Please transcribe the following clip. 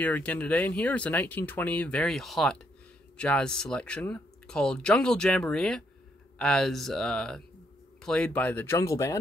Here again today, and here's a 1920 very hot jazz selection called Jungle Jamboree, as played by the Jungle Band.